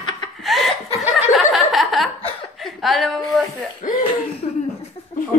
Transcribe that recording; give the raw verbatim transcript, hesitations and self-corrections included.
Ale mam włosy.